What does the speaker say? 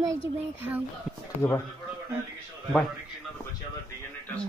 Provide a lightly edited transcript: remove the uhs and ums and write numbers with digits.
मैं खाऊं। ठीक है, बाय बाय।